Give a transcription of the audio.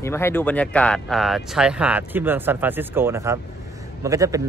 นี่มาให้ดูบรรยากาศชายหาดที่เมืองซานฟรานซิสโกนะครับ มันก็จะเป็น